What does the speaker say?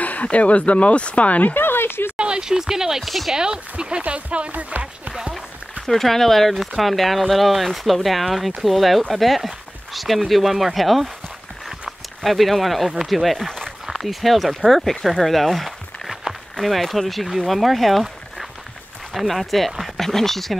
It was the most fun. I felt like she was going to like kick out because I was telling her to actually go. So we're trying to let her just calm down a little and slow down and cool out a bit. She's going to do one more hill. We don't want to overdo it. These hills are perfect for her though. Anyway, I told her she could do one more hill and that's it. And then she's going to